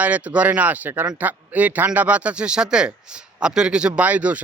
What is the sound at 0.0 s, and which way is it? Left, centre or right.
Speech, centre.